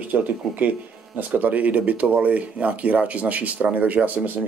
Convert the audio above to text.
Chtěl ty kluky, dneska tady i debutovali nějaký hráči z naší strany, takže já si myslím,